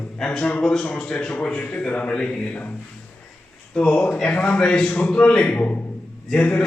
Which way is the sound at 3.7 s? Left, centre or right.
Left.